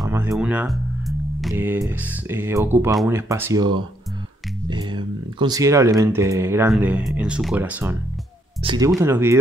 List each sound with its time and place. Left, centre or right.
0.0 s speech: centre